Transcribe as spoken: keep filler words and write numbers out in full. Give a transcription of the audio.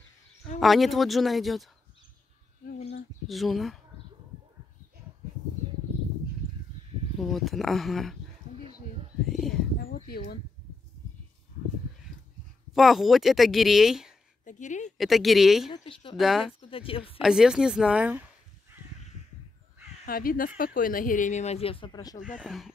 А, нет, вот Джуна идет. Жуна. Жуна. Вот она, ага. Бежит. А вот и он. Погодь, это Гирей. Это Гирей? Это Гирей. Да ты что? Да. А Зевс куда делся? А Зевс не знаю. А, видно, спокойно Гирей мимо Зевса прошел, да? Там?